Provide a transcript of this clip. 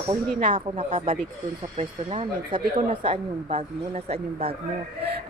Ako, hindi na ako nakabalik dun sa pwesto namin. Sabi ko, "Nasaan yung bag mo? Nasaan yung bag mo?"